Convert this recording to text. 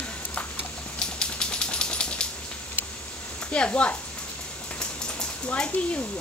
Yeah, what? Why do you